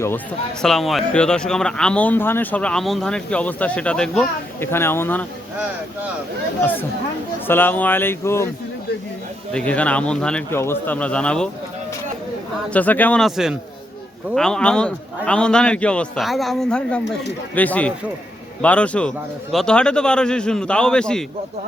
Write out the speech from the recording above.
অবস্থা। সালাম আলাইকুম। প্রিয় দর্শক, আমরা আমন ধানের সব আমন ধানের কি অবস্থা সেটা দেখব। এখানে আমন ধান। আচ্ছা, সালামু আলাইকুম। দেখি এখানে আমন ধানের কি অবস্থা আমরা জানাবো। চাচা কেমন আছেন? আমন ধানের কি অবস্থা? আজ আমন ধানের দাম বেশি। বেশি? 1200। গত হাটে তো 1200 শূন্য, তাও বেশি।